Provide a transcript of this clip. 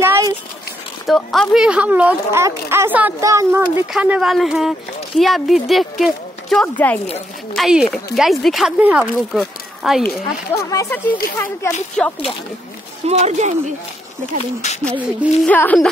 Guys तो अभी हम लोग एक ऐसा ताजमहल दिखाने वाले हैं कि आप भी देख के चौंक जाएंगे। आइए गाइस दिखाते हैं आप लोग को, आइए। आपको हम ऐसा चीज दिखाएंगे कि अभी चौंक जाएंगे, मर जाएंगे, दिखा देंगे। ना।